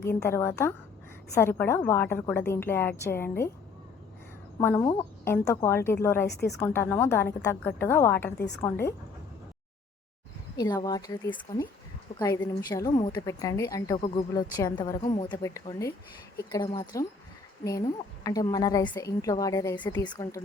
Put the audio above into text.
మగ్గిన తర్వాత సరిపడా వాటర్ కూడా దీంట్లో యాడ్ చేయండి. మనము ఎంత క్వాలిటీలో రైస్ తీసుకుంటున్నామో దానికి తగ్గట్టుగా వాటర్ తీసుకోండి. ఇలా వాటర్ తీసుకొని ఒక 5 నిమిషాలు మూత పెట్టండి. అంటే ఒక గుబులు వచ్చేంత వరకు మూత పెట్టుకోండి. ఇక్కడ మాత్రం నేను అంటే మన రైస్, ఇంట్లో వాడే రైసే తీసుకుంటున్నాను.